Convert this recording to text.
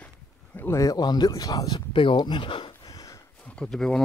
Lay it land, it looks like there's a big opening. Could there be one?